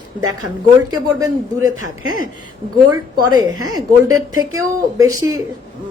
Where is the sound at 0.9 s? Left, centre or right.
Centre.